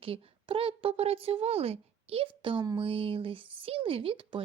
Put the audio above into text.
Попрацювали і втомились, сіли відпочити.